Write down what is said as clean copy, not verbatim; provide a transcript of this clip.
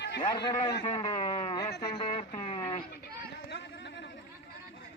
Yorker line चेंडू, या चेंडूवरती.